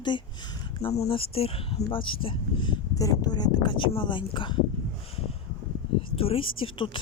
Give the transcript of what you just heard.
На монастир, бачите, територія така чималенька. Туристів тут.